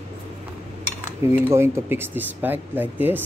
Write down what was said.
We will going to fix this back like this.